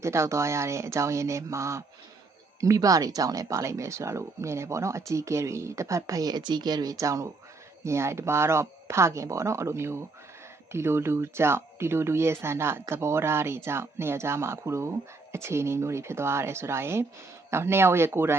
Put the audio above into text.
ပြတ်တောက်သွားရတဲ့အကြောင်းရင်းထဲမှာမိဘတွေကြောင့်လည်းပါလိမ့်မယ်ဆိုတာလို့မြင်တယ်ပေါ့နော်အကြီးအကဲတွေတစ်ဖက်ဖက်ရဲ့အကြီးအကဲတွေကြောင့်လို့မြင်ရတယ်ဒီမှာတော့ဖခင်ပေါ့နော်အဲ့လိုမျိုးဒီလိုလူကြောင့်ဒီလိုလူရဲ့ဆန္ဒသဘောထားတွေကြောင့်နှစ်ယောက်ကြားမှာအခုလိုအခြေအနေမျိုးတွေဖြစ်သွားရတယ်ဆိုတာရယ်နောက်နှစ်ယောက်ရဲ့ကိုယ်တိုင်။